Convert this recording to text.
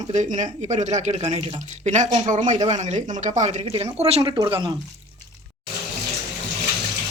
ഇത് ഇങ്ങനെ ഈ പരുവത്തിലാക്കി എടുക്കാനായിട്ടാണ്. പിന്നെ കോൺഫ്ലവർ മൈദ വേണമെങ്കിൽ നമുക്ക് ആ പാകത്തിന് കിട്ടിയില്ലെങ്കിൽ കുറേശ്ശെ കൂടി ഇട്ട് കൊടുക്കാവുന്നതാണ്.